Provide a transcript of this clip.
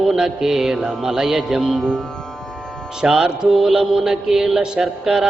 కేల మలయజంబు శార్దూలమునకేల శర్కర.